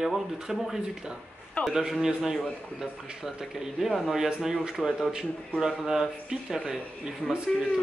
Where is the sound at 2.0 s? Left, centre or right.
Centre.